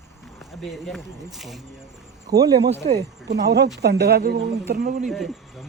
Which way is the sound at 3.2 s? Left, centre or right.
Right.